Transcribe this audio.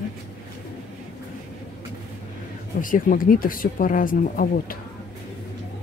Во всех магнитах все по-разному. А вот.